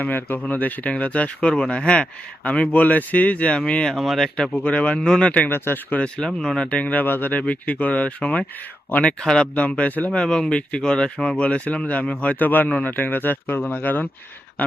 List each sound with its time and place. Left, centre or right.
0.0 s speech: left
3.9 s speech: centre
4.6 s speech: left
4.9 s speech: centre
5.2 s speech: left
5.5 s speech: left
6.0 s speech: centre
6.7 s speech: left
7.0 s speech: left
9.0 s speech: centre
9.6 s speech: left
10.1 s speech: centre; by 14.1 s left